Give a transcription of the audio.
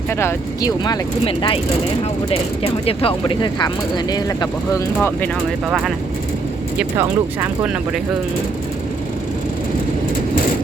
ถ้าเรากิ้วมาแล้วคือแม่นได้เลยแหละ เฮาบ่ได้ เฮาเจ็บท้องบ่ได้เคยข้ามมื้อเด้ แล้วก็บ่เฮิงพร้อมพี่น้องเอ้ย ปะว่านะ เจ็บท้องลูกสามคนน่ะบ่ได้เฮิง